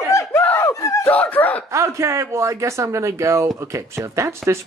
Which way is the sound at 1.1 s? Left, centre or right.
Left.